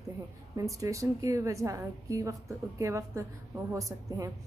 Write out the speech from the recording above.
हैं, मेंस्ट्रुएशन के वजह के वक्त हो सकते हैं।